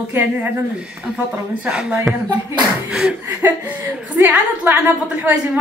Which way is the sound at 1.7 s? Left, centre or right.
Centre.